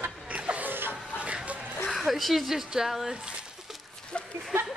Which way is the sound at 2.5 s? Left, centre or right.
Centre.